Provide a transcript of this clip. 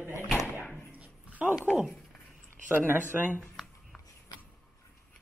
Oh, cool. So nursery.